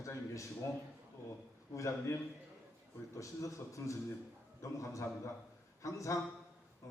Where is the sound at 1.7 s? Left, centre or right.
Left.